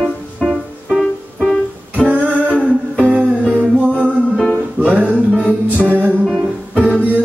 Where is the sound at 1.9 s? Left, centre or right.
Right.